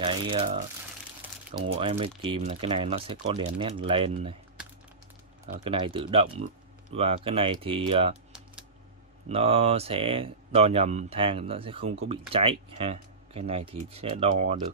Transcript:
Cái đồng hồ em kìm này, cái này nó sẽ có đèn nét lên này. Cái này tự động và cái này thì nó sẽ đo nhầm thang, nó sẽ không có bị cháy ha. Cái này thì sẽ đo được.